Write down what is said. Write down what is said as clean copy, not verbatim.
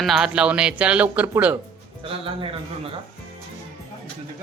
हात लावू नये, चला लवकर पुढं. चला, लहान लेकरांना करू नका.